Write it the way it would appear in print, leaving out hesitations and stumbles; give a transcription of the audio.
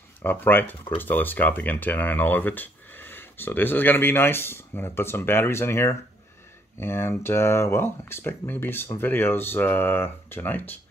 Upright, of course, telescopic antenna and all of it. So this is going to be nice. I'm going to put some batteries in here. And, well, expect maybe some videos tonight.